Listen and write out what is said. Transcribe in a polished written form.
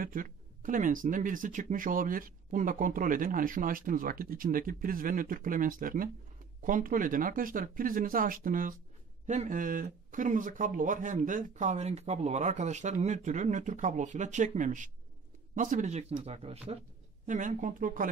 Nötr klemensinden birisi çıkmış olabilir. Bunu da kontrol edin. Hani şunu açtığınız vakit içindeki priz ve nötr klemenslerini kontrol edin. Arkadaşlar prizinizi açtınız. Hem kırmızı kablo var hem de kahverengi kablo var. Arkadaşlar nötrü nötr kablosuyla çekmemiş. Nasıl bileceksiniz arkadaşlar? Hemen kontrol kalemi.